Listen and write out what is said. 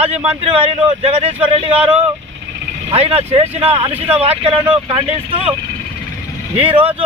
మాజీ మంత్రి వర్యులు జగదీశ్వర్ రెడ్డి గారు ఆయన చేసిన అనుచిత వ్యాఖ్యలను ఖండిస్తూ ఈరోజు.